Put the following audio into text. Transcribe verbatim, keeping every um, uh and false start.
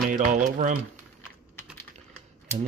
All over them. And